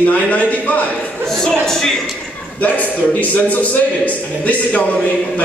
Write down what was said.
$9.95. So cheap! That's 30 cents of savings, and in this economy, a